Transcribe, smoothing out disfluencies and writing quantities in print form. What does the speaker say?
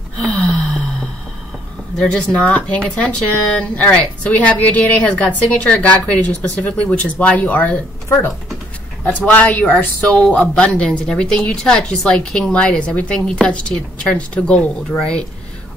They're just not paying attention. All right, so we have your DNA has God's signature. God created you specifically, which is why you are fertile. That's why you are so abundant, and everything you touch is like King Midas. Everything he touched, it turns to gold, right?